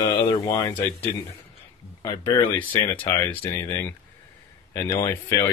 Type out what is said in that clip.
Other wines I barely sanitized anything, and the only failure.